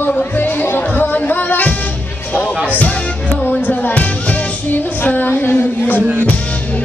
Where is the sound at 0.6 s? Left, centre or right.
Left.